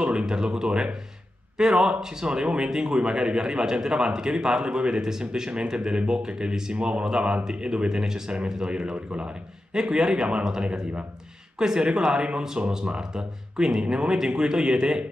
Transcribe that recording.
L'interlocutore, però ci sono dei momenti in cui magari vi arriva gente davanti che vi parla e voi vedete semplicemente delle bocche che vi si muovono davanti e dovete necessariamente togliere l'auricolare. E qui arriviamo alla nota negativa. Questi auricolari non sono smart, quindi nel momento in cui li togliete